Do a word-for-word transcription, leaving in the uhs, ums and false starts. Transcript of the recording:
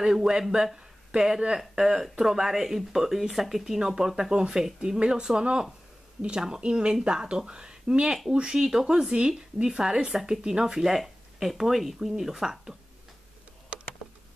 Il web per eh, trovare il, il sacchettino portaconfetti, me lo sono, diciamo, inventato, mi è uscito così di fare il sacchettino a filet e poi quindi l'ho fatto.